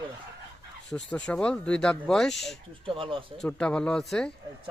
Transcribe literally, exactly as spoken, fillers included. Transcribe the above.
সুস্থ সবল, দুই দাঁত বয়স। চুষটা ভালো আছে। চোটটা ভালো আছে।